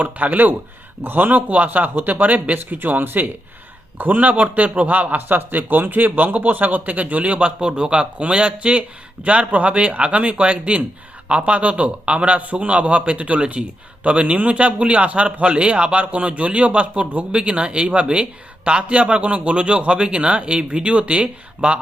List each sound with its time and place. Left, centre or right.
0.0 s a man's voice: right